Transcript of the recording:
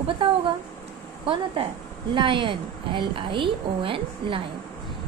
पता होगा कौन होता है? Lion, LION, lion.